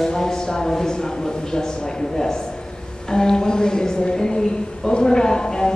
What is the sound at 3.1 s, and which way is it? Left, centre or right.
A woman's voice, centre.